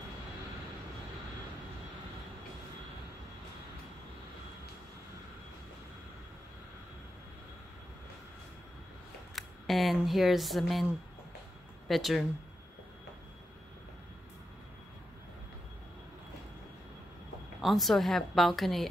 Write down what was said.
And here's the main bedroom. Also have balcony.